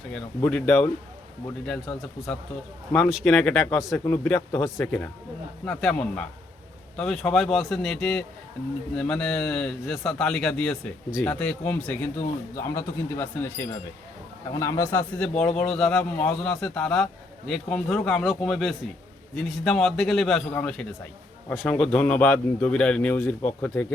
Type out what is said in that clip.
কেন? বুটির ডাউল? বডি ডাল চলছে 75। মানুষ কেনাকাটা করছে, কোনো বিরক্ত হচ্ছে কিনা? না, তেমন না। তবে সবাই বলছে নেটে মানে যে তালিকা দিয়েছে তাতে কমছে, কিন্তু আমরা তো কিনতে পারছি না সেইভাবে। এখন আমরা চাচ্ছি যে বড় বড় যারা মহাজন আছে তারা রেট কম ধরুক, আমরাও কমে বেশি, জিনিসের দাম অর্ধেকে লেবে আসুক, আমরা সেটা চাই। অসংখ্য ধন্যবাদ দবির আলী নিউজের পক্ষ থেকে।